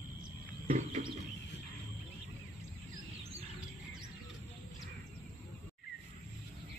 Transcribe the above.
(no speech)